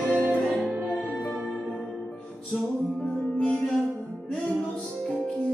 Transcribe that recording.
Soy la mirada de los que quieren.